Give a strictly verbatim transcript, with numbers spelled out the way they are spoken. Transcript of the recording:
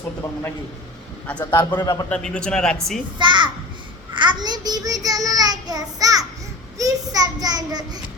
করতে পারবো নাকি? আচ্ছা, তারপরে ব্যাপারটা বিবেচনায় রাখছি। স্যার, আপনি বিবেচনা রাখেন sir, please sir, join.